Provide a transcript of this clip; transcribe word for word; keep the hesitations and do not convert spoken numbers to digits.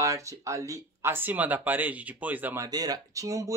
Parte ali acima da parede, depois da madeira, tinha um buraco.